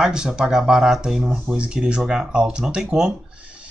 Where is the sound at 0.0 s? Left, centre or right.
Centre.